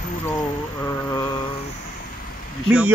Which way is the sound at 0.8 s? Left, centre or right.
Centre.